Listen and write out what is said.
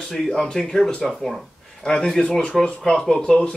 Actually taking care of his stuff for him. And I think he just hold his crossbow close.